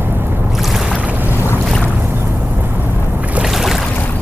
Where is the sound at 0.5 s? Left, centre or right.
Centre.